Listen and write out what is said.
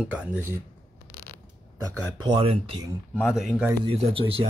感就是大概破烂停，妈的，应该又在最下。